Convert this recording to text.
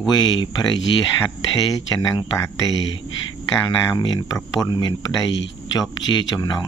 វេភរិយាហត្ថេចនឹងបាតេកាលណាមានប្រពន្ធមានប្តីជាប់ជាចំណង។